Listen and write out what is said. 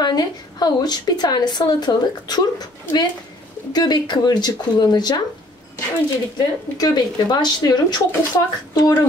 Tane havuç, bir tane salatalık, turp ve göbek kıvırcık kullanacağım. Öncelikle göbekle başlıyorum. Çok ufak doğramıyorum.